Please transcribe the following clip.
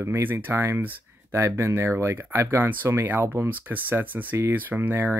Amazing times that I've been there. Like, I've gotten so many albums, cassettes, and CDs from there.